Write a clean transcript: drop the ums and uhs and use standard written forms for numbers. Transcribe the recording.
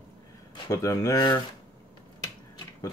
Put them there. Put